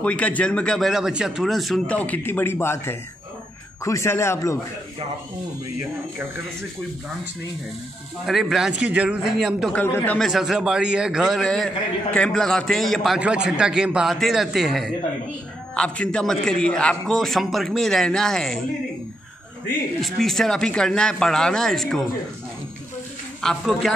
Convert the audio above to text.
कोई का जन्म का बहरा बच्चा तुरंत सुनता हो, कितनी बड़ी बात है। खुश है आप लोग। क्या आपको यहाँ कलकत्ता से कोई ब्रांच नहीं है? अरे ब्रांच की जरूरत ही नहीं, हम तो कलकत्ता में ससुराबाड़ी है, घर है, कैंप लगाते हैं। ये पांचवा छठा कैंप आते रहते हैं। आप चिंता मत करिए, आपको संपर्क में रहना है, स्पीच थेरापी करना है, पढ़ाना है इसको। आपको क्या।